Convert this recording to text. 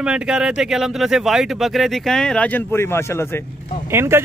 Comment कर रहे थे कि अल्हम्दुलिल्लाह से वाइट बकरे दिखाएं राजनपुरी माशाल्लाह से। इनका।